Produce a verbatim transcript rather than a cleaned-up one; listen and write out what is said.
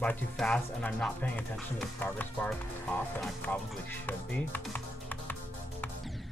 By too fast, and I'm not paying attention to the progress bar at the top, and I probably should be.